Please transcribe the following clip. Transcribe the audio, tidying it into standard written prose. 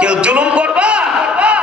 কেউ জুলুম করবা?